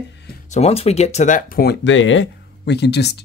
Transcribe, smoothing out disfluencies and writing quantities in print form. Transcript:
So once we get to that point there, we can just